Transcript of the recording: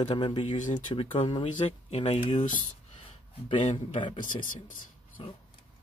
That I'm gonna be using to record my music, and I use BandLab Assistance. So.